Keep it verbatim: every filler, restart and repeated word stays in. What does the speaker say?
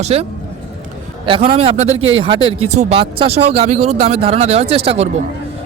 বসে। এখন আমি আপনাদেরকে এই হাটের কিছু বাচ্চা সহ গাভী গরুর দামের ধারণা দেওয়ার চেষ্টা করব।